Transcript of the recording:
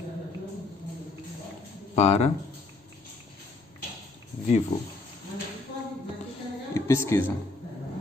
Para Vivo e pesquisa.